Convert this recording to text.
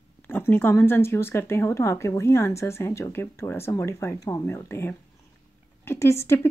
अपनी common sense use करते हो तो आपके वही आंसर्स हैं जो कि थोड़ा सा मॉडिफाइड फॉर्म में होते हैं। It is.